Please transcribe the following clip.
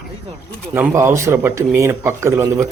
நம்ம அவசரப்பட்டு மீன் பக்கத்தில் வந்து.